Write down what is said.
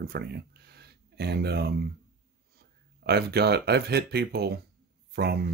In front of you. And I've hit people from